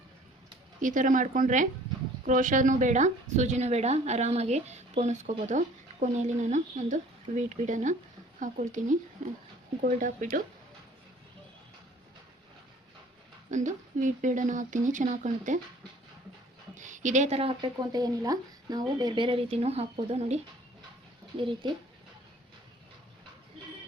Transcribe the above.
ಈ ಥರ ಮಾಡಿಕೊಂಡ್ರೆ ಕ್ರೋಶನೂ ಬೇಡ, ಸೂಜಿನೂ ಬೇಡ, ಆರಾಮಾಗಿ ಪೋಣಿಸ್ಕೋಬೋದು. ಕೊನೆಯಲ್ಲಿ ನಾನು ಒಂದು ವೀಟ್ ಬೀಡನ್ನು ಹಾಕ್ಕೊಳ್ತೀನಿ. ಗೋಲ್ಡ್ ಹಾಕ್ಬಿಟ್ಟು ಒಂದು ವೀಟ್ ಬೀಡನ್ನು ಹಾಕ್ತೀನಿ, ಚೆನ್ನಾಗಿ ಕಾಣುತ್ತೆ. ಇದೇ ಥರ ಹಾಕಬೇಕು ಅಂತ ಏನಿಲ್ಲ, ನಾವು ಬೇರೆ ಬೇರೆ ರೀತಿಯೂ ಹಾಕ್ಬೋದು. ನೋಡಿ, ಈ ರೀತಿ.